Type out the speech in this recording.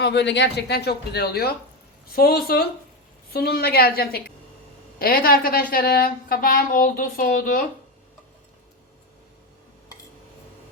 Ama böyle gerçekten çok güzel oluyor. Soğusun. Sunumla geleceğim tekrar. Evet arkadaşlarım, kabağım oldu, soğudu.